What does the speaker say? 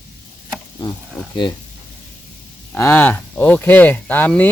โอเค โอเค ตามนี้